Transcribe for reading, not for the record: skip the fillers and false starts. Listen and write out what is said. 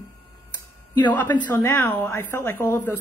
You know, up until now, I felt like all of those